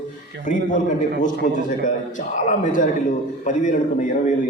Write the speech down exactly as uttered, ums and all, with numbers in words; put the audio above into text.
Pre poll కంటే post poll చూశాక చాలా మెజారిటీలు పదివేలు అనుకున్న ఇరవై వేలు.